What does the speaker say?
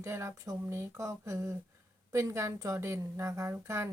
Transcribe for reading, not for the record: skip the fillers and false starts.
ได้รับชมนี้ก็คือเป็นการเจาะเด่นนะคะทุกท่าน